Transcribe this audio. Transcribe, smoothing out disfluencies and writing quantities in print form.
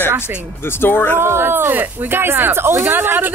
Shopping. The store at home. That's it. We got out. Guys, it's only like